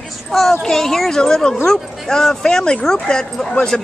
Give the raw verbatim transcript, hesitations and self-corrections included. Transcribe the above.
Okay, here's a little group, uh, family group that was a